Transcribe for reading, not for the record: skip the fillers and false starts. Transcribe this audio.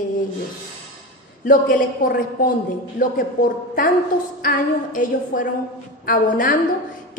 Ellos, lo que les corresponde, lo que por tantos años ellos fueron abonando.